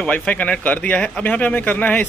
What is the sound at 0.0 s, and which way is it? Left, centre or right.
A man's voice, centre.